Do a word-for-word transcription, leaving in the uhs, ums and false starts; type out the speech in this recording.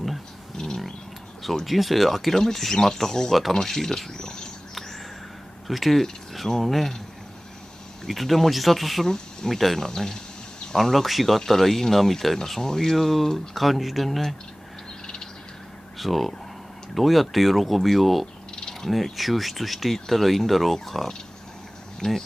ね。うん、そう、人生諦めてしまった方が楽しいですよ。そしてそのね、いつでも自殺するみたいなね、安楽死があったらいいなみたいな、そういう感じでね、そう、どうやって喜びをね、抽出していったらいいんだろうかね。